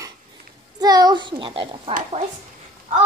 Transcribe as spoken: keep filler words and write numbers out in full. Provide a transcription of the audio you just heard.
So, yeah, there's a fireplace.